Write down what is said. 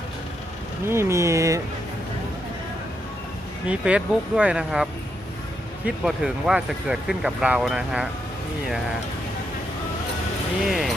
นี่มี Facebook ด้วยนะครับ คิดบ่ถึงว่าจะเกิดขึ้นกับเรานะฮะ นี่นะฮะ นี่